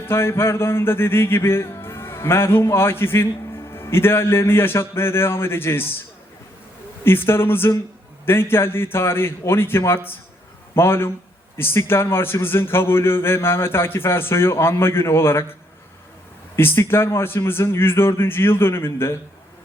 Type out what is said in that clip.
Tayyip Erdoğan'ın da dediği gibi merhum Akif'in ideallerini yaşatmaya devam edeceğiz. İftarımızın denk geldiği tarih 12 Mart, malum İstiklal Marşımızın kabulü ve Mehmet Akif Ersoy'u anma günü olarak İstiklal Marşımızın 104. yıl dönümünde.